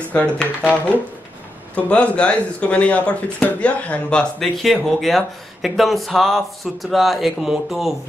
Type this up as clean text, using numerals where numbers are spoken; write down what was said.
कर देता हूँ। तो बस गाइस इसको मैंने यहाँ पर फिक्स कर दिया एंड बस देखिए हो गया एकदम साफ सुथरा एक मोटो।